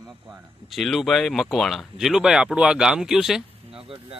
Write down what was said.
મકવાણા. જીલુભાઈ મકવાણા. જીલુભાઈ, આપણું આ ગામ કયું છે? નગડલા.